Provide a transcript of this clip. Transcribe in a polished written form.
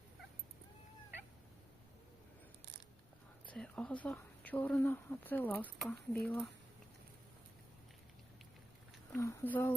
Це аза чорна, а це ласка біла.